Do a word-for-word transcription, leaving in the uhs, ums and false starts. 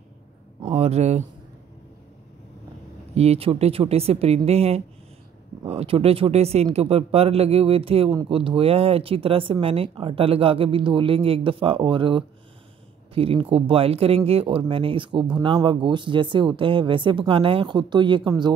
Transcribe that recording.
और ये छोटे छोटे से परिंदे हैं, छोटे छोटे से इनके ऊपर पर लगे हुए थे, उनको धोया है अच्छी तरह से मैंने। आटा लगा के भी धो लेंगे एक दफ़ा और फिर इनको बॉयल करेंगे। और मैंने इसको भुना हुआ गोश्त जैसे होता है वैसे पकाना है। ख़ुद तो ये कमज़ोर।